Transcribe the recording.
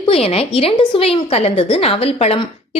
என இரண்டு சுவையும் கலந்தது நாவல் பழம்.